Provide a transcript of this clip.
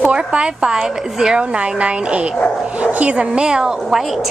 455-0998. He is a male, white.